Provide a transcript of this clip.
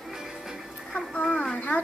Come on, how